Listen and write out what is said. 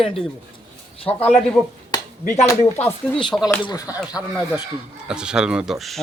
Guarantee দিব। সকালে দিব, বিকালে দিব 5 কেজি, সকালে দিব 9.5-10 কেজি। আচ্ছা, 9.5-10।